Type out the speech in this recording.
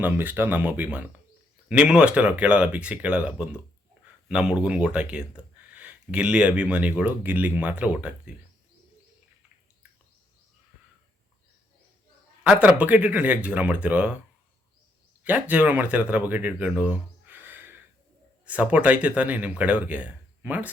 ನಮ್ಮ ಇಷ್ಟ, ನಮ್ಮ ಅಭಿಮಾನ. ನಿಮ್ಮನ್ನೂ ಅಷ್ಟೇ, ನಾವು ಕೇಳಲ್ಲ, ಭಿಕ್ಷೆ ಕೇಳಲ್ಲ ಬಂದು ನಮ್ಮ ಹುಡುಗನ್ಗೆ ಓಟ್ ಹಾಕಿ ಅಂತ. ಗಿಲ್ಲಿ ಅಭಿಮಾನಿಗಳು ಗಿಲ್ಲಿಗೆ ಮಾತ್ರ ಓಟ್ ಹಾಕ್ತೀವಿ. ಆ ಥರ ಬಕೆಟ್ ಇಟ್ಕೊಂಡು ಹೇಗೆ ಜೀವನ ಮಾಡ್ತೀರೋ? ಯಾಕೆ ಜೀವನ ಮಾಡ್ತೀರ ಆ ಥರ ಬಕೆಟ್ ಇಟ್ಕೊಂಡು? ಸಪೋರ್ಟ್ ಐತೆ ತಾನೇ ನಿಮ್ಮ ಕಡೆಯವ್ರಿಗೆ, ಮಾಡಿಸಿ.